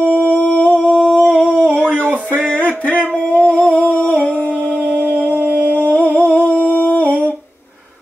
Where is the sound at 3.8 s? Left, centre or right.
Left.